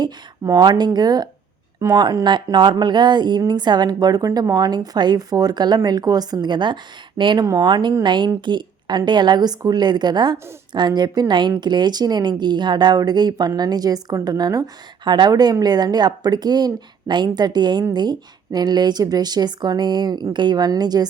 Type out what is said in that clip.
Morning నార్మల్గా evening 7కి పడుకుంటే morning 5, 4 కల్లా మెలకువ వస్తుంది కదా. నేను మార్నింగ్ 9కి, అంటే ఎలాగో స్కూల్ లేదు కదా అని చెప్పి 9కి లేచి నేను ఇంక ఈ హడావుడిగా ఈ పనులన్నీ చేసుకుంటున్నాను. హడావుడి ఏం లేదండి, అప్పటికి 9:30 అయింది. నేను లేచి బ్రష్ చేసుకొని ఇంకా ఇవన్నీ.